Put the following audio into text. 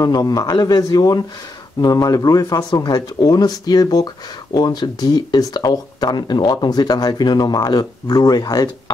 Normale Version, eine normale Blu-ray-Fassung, halt ohne Steelbook, und die ist auch dann in Ordnung, sieht dann halt wie eine normale Blu-ray halt